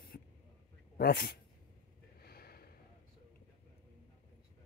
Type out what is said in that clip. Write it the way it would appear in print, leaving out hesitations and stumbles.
Rough.